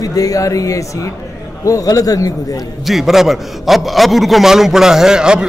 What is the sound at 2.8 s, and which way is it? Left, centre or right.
A man's voice, centre.